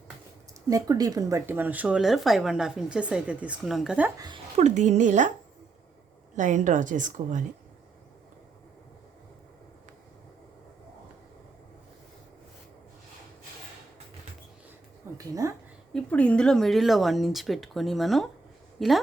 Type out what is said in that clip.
Neck డీప్ని బట్టి మనం shoulder 5.5 inches అయితే తీసుకున్నాం కదా. ఇప్పుడు దీన్ని ఇలా లైన్ డ్రా చేసుకోవాలి. ఓకేనా? ఇప్పుడు ఇందులో మిడిల్లో 1 ఇంచ్ పెట్టుకొని మనం ఇలా.